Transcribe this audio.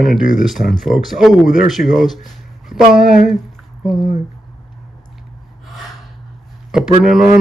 Gonna do this time, folks. Oh, there she goes. Bye. Bye. Upward and on.